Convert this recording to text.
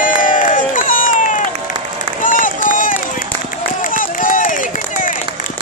Come on! Come on, boys! Come on, boys, you can do it!